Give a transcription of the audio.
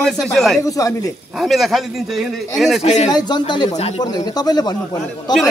हालेको छु हामीले। हामीलाई खालि दिन्छ। एनएचपिसीलाई जनताले भन्नुपर्ने हो कि तपाईँले भन्नुपर्ने?